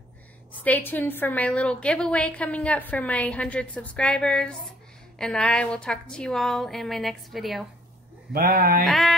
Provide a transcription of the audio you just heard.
Stay tuned for my little giveaway coming up for my 100 subscribers. And I will talk to you all in my next video. Bye. Bye.